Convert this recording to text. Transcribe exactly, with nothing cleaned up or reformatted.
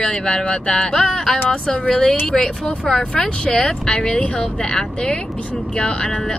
Really bad about that. But I'm also really grateful for our friendship. I really hope that after we can go on a little